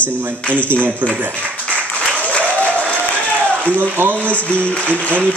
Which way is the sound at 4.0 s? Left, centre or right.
Right.